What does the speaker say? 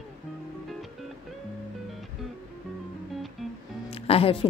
I have